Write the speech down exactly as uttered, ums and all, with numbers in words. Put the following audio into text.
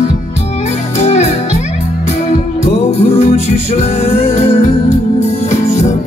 Powrócisz lecz.